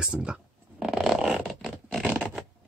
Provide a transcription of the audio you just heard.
있습니다.